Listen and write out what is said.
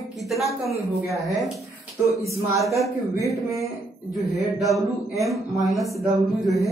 कितना कमी हो गया है, तो इस मार्कर के वेट में जो है WM minus W जो है।